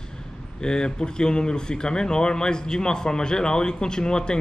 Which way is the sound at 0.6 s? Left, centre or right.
Left.